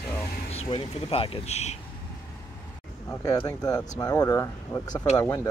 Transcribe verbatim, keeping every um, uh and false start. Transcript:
So just waiting for the package. Okay, I think that's my order, except for that window.